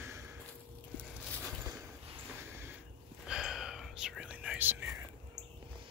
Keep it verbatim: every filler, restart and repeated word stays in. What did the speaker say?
It's really nice in here.